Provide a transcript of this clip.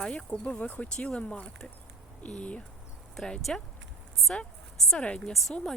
Яку би ви хотіли мати. І третя – це середня сума.